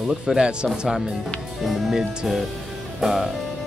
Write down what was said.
Look for that sometime in the mid to